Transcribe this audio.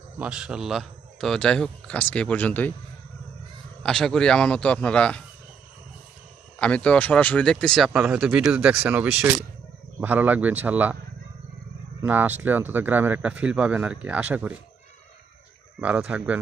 মাশাআল্লাহ। তো যাই হোক, আজকে এই পর্যন্তই। আশা করি আমার মতো আপনারা, আমি তো সরাসরি দেখতেছি, আপনারা হয়তো ভিডিওতে দেখছেন, অবশ্যই ভালো লাগবে ইনশাল্লাহ। না আসলে অন্তত গ্রামের একটা ফিল পাবেন আর কি, আশা করি। ভালো থাকবেন।